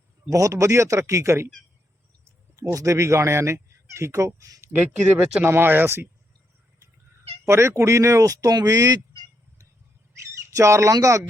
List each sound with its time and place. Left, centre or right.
0.3 s speech: right
2.7 s speech: right
4.6 s speech: right
7.4 s speech: right
10.5 s speech: right